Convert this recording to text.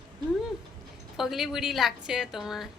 ফগলি বুড়ি লাগছে তোমার।